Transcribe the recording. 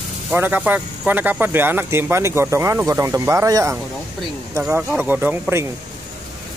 Kono kapal duwe anak diimpani godhong anu godhong dembara ya, Ang. Godhong pring. Tak karo godhong pring.